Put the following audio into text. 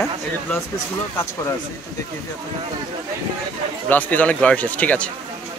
এই যে ব্লাউজ পিসগুলো কাজ করা আছে, একটু দেখিয়ে দিই আপনাদের। ব্লাউজ পিস অনেক গর্জিয়াস, ঠিক আছে।